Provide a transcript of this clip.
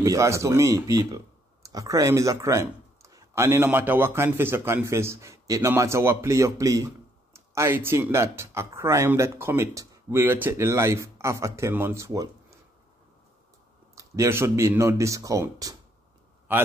Because to me, people, a crime is a crime. And it no matter what confess you confess, it no matter what plea you plea, I think that a crime that commit where you take the life of a 10 months old, there should be no discount.